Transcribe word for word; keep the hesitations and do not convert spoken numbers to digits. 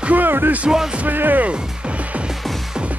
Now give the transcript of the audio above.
Crew, this one's for you.